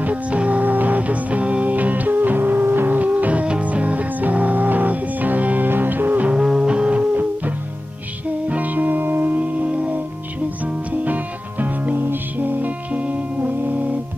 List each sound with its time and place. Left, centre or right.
0.0 s music: right
3.0 s music: right
6.2 s music: centre
8.5 s music: right
11.6 s music: right